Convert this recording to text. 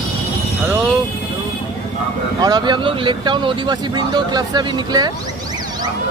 Hello, और अभी हम लोग लेक टाउन आदिवासी वृंदो क्लब से अभी निकले हैं।